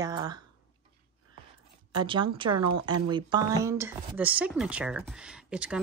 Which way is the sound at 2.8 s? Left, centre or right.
Centre.